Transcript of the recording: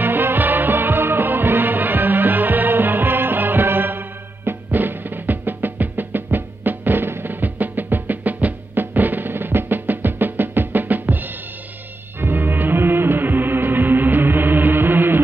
(no speech)